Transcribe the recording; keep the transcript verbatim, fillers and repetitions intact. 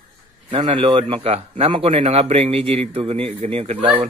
Nang nanlood man ka. Naman ko na nangabring migi dito gani gani ang kadlawon.